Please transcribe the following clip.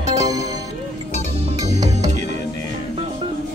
Get in there.